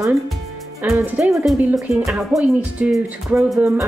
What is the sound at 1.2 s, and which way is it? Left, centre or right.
Speech, centre.